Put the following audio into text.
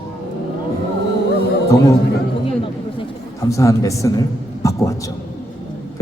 네, 너무 감사한 레슨을 받고 왔죠.